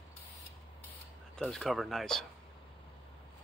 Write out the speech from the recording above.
That does cover nice.